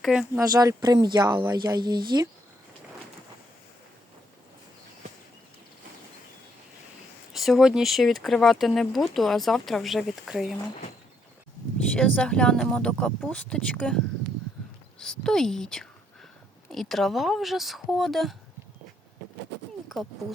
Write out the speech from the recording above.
На жаль, прим'яла я її. Сьогодні ще відкривати не буду, а завтра вже відкриємо. Ще заглянемо до капусточки. Стоїть. І трава вже сходить, і капуста.